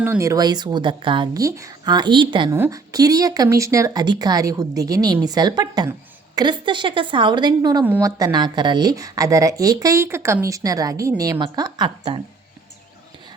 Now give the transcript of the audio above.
ನಿರ್ವಹಿಸುವುದಕ್ಕಾಗಿ ಈತನು ಕಿರಿಯ ಕಮಿಷನರ್ ಅಧಿಕಾರಿ ಹುದ್ದೆಗೆ ನೇಮಿಸಲ್ಪಟ್ಟನು. ಕ್ರಿಸ್ತಶಕ 1834ರಲ್ಲಿ ಅದರ ಏಕೈಕ ಕಮಿಷನರ್ ಆಗಿ ನೇಮಕ ಆಗ್ತಾನೆ.